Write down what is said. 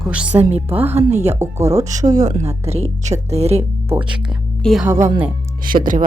Також самі пагони я укорочую на 3-4 почки. І головне, що.